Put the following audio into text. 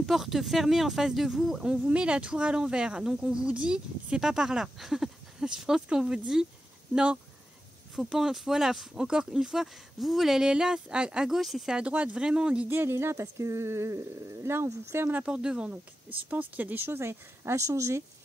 Porte fermée en face de vous, on vous met la tour à l'envers. Donc on vous dit, c'est pas par là. Je pense qu'on vous dit, non. Faut pas, voilà, encore une fois, vous, elle est là à gauche et c'est à droite. Vraiment, l'idée, elle est là parce que là, on vous ferme la porte devant. Donc, je pense qu'il y a des choses à changer.